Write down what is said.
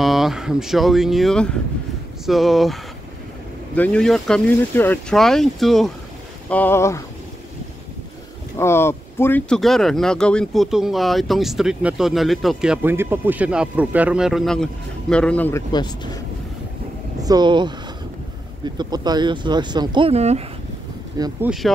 I'm showing you. So the New York community are trying to putting together na gawin po itong street na to na Little Quiapo. Hindi pa po siya na-approve pero meron ng request. So dito po tayo sa isang corner. Yan po siya.